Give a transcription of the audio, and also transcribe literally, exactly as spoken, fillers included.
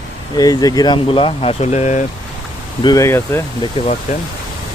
এই যে গ্রামগুলা আসলে ডুবে গেছে, দেখতে পাচ্ছেন।